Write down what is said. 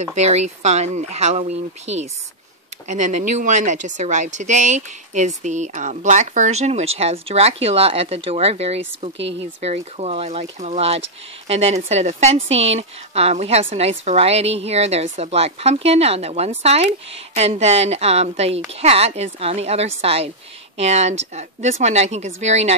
A very fun Halloween piece. And then the new one that just arrived today is the black version, which has Dracula at the door. Very spooky. He's very cool. I like him a lot. And then instead of the fencing, we have some nice variety here. There's the black pumpkin on the one side, and then the cat is on the other side. And this one I think is very nice.